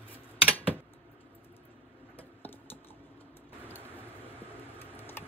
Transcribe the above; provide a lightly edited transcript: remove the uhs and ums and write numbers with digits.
(no speech)